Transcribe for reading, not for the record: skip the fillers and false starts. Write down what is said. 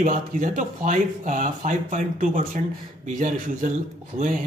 बात की जाए तो 5.2% वीज़ा रिफ्यूज़ल हुए हैं।